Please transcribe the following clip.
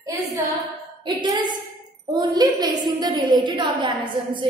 It is only placing the related organisms.